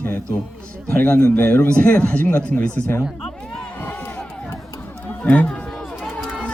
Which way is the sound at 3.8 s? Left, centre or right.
Left.